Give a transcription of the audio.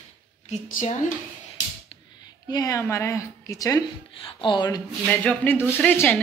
Kitchen, ये है हमारा किचन। और मैं जो अपने दूसरे चैनल।